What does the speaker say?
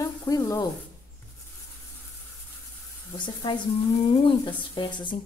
Tranquilo. Você faz muitas peças em